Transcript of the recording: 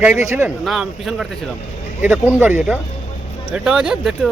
গাড়িতে ছিলেন? না, আমি পিছন গাড়িতে ছিলাম। এটা কোন গাড়ি এটা? এটা যে দেখতে।